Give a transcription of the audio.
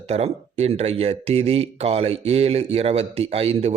இன்றைய திதி காலை 7:25.